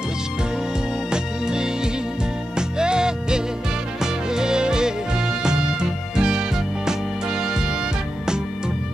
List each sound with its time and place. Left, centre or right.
1.1 s music: right